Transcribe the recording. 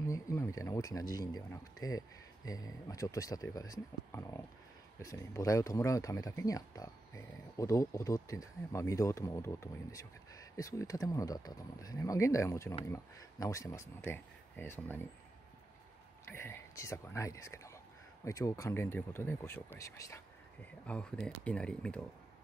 今みたいな大きな寺院ではなくて、ちょっとしたというかですね、要するに菩提を弔うためだけにあった、お堂っていうんですかね、御堂ともお堂とも言うんでしょうけど、そういう建物だったと思うんですね。現代はもちろん今直してますので、そんなに、小さくはないですけども、一応関連ということでご紹介しました。青船稲荷御堂。